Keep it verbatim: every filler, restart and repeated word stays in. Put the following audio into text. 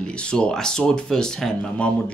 So I saw it firsthand. My mom would